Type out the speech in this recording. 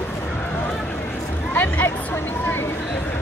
MX23.